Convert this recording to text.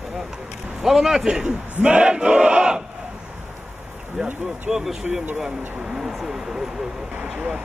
Слава нації! Смерть ворогам! Добре, що є моральний. Молодці.